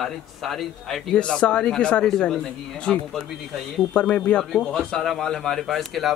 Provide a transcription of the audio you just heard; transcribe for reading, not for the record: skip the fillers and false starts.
सारी ये सारी की सारी डिजाइनिंग नहीं है। आप ऊपर भी दिखाइए, ऊपर में भी आपको बहुत सारा माल हमारे पास। इसके अलावा।